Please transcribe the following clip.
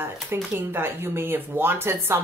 Thinking that you may have wanted